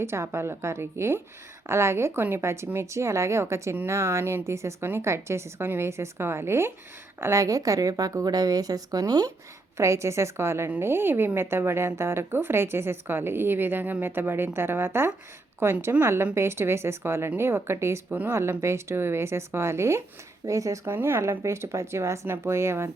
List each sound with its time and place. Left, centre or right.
0.0 s a woman's voice: right
9.7 s a woman's voice: right
20.8 s speech: right